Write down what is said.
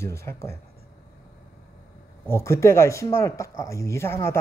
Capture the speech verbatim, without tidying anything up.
위주로 살 거예요. 어, 그때가 십만 원 딱, 아, 이거 이상하다.